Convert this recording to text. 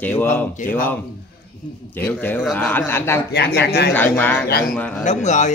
Chịu không? Chịu không? Chịu, chịu. À, ảnh đang kiếm gần mà, gần mà. Đúng rồi.